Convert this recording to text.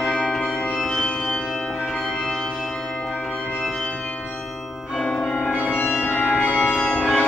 (no speech)